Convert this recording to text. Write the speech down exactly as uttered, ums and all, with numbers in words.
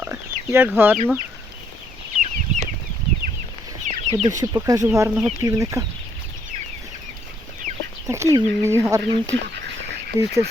Як гарно. По дощу покажу гарного півника. Такий він мені гарненький. Дивіться.